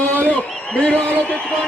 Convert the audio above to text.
మీరు ఆలోచించుకోండి.